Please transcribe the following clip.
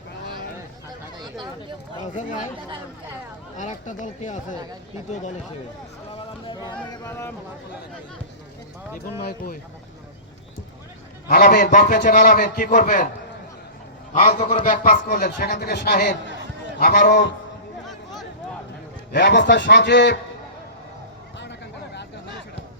আর একটা দল কে আছে তৃতীয় দল হিসেবে? রিপন ভাই কই? আলামিন বল পেয়েছেন, আলামিন কি করবেন? আলতো করে ব্যাক পাস করলেন, সেখান থেকে শাহিন আবারও এই অবস্থায় সজীব।